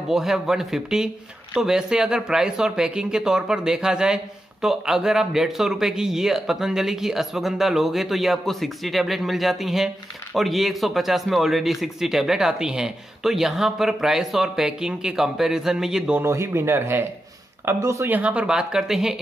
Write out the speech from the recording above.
वो है 150। तो वैसे अगर प्राइस और पैकिंग के तौर पर देखा जाए तो अगर आप 150 रुपये की ये पतंजलि की अश्वगंधा लोगे तो ये आपको 60 टैबलेट मिल जाती हैं और ये 150 में ऑलरेडी 60 टैबलेट आती हैं। तो यहाँ पर प्राइस और पैकिंग के कंपैरिजन में ये दोनों ही विनर है। अब दोस्तों यहाँ पर बात करते हैं।